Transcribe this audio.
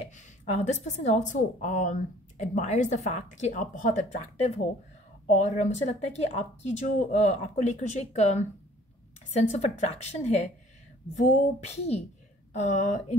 This person also admires the fact कि आप बहुत अट्रैक्टिव हो और मुझे लगता है कि आपकी जो आपको लेकर जो एक sense of attraction है वो भी।